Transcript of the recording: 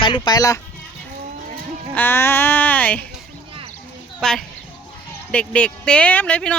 ไปลูกไปละ ไป เด็กๆเต็มเลยพี่น้อง